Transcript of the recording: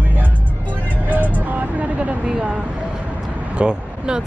Oh, I forgot to go to Liga. Go. No, it's